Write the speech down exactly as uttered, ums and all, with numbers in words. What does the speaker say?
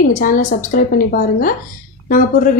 எங்கள் சேனலை சப்ஸ்கிரைப் பண்ணி பாருங்கள். நாங்கள் போடுற.